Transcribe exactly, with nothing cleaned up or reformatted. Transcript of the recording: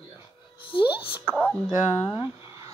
Сиську? Да.